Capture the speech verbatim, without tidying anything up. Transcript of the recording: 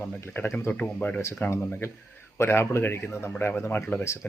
ഉണ്ടെങ്കിൽ, കിടക്കുന്ന തൊട്ട് മുമ്പായിട്ട് വിശക്കാണെന്നുണ്ടെങ്കിൽ ഒരു ആപ്പിൾ കഴിക്കുന്നത് നമ്മുടെ അമിതമായിട്ടുള്ള വിശപ്പിനെ.